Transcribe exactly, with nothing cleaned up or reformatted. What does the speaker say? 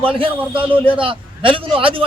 బలహీన వర్గాలు లేదా దళితులు, ఆదివాసీ.